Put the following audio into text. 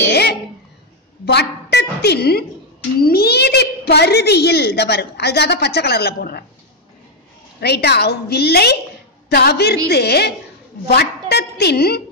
வட்டத்தின் மீதி பருதியில், இந்த பாரு, அதுக்காக தான் பச்சை கலர்ல போடுறேன், ரைட்டா? அவ்வில்லை தவிர்த்து வட்டத்தின்.